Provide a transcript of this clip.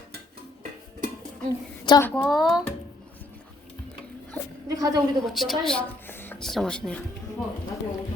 자, 먹어. 이제 가자, 우리도 먹자. 빨리 와. 진짜 맛있네요.